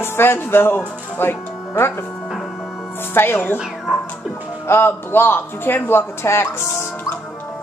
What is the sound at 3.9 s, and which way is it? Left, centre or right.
Music, centre.